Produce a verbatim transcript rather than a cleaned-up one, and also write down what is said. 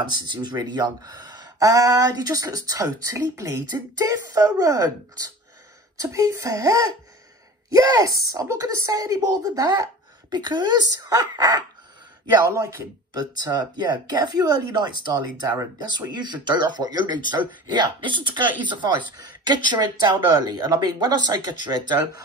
Since he was really young. And he just looks totally bleeding different. To be fair. Yes, I'm not going to say any more than that because, yeah, I like him. But, uh, yeah, get a few early nights, darling Darren. That's what you should do. That's what you need to do. Yeah, listen to Gertie's advice. Get your head down early. And I mean, when I say get your head down,